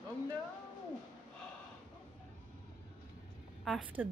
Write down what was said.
Oh no! After